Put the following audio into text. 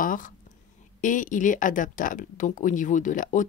Et il est adaptable. Donc au niveau de la hauteur.